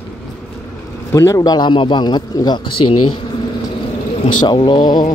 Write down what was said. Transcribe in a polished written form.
Bener udah lama banget nggak kesini. Masya Allah.